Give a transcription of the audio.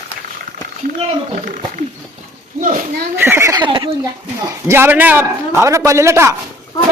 ഇജ്ജ് അവനെ കൊല്ലല്ലട്ടാ.